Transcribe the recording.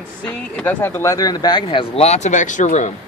See, it does have the leather in the back and has lots of extra room.